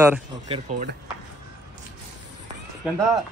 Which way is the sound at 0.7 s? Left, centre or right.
Right.